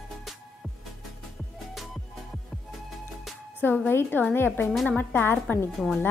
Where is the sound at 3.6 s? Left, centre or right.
Left.